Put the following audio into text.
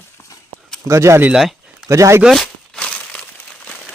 गजा आलेला आहे. गजा, हाय कर.